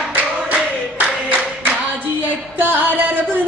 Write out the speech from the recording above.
രാജിയക്കാരറബ്.